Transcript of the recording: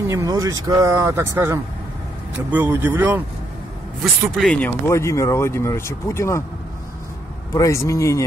Немножечко, так скажем, был удивлен выступлением Владимира Владимировича Путина про изменение.